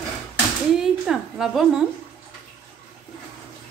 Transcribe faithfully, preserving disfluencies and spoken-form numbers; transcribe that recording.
Eita, lavou a mão.